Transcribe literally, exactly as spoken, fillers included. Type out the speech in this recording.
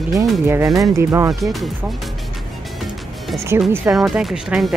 Bien, il y avait même des banquettes au fond. Parce que oui, ça fait longtemps que je traîne.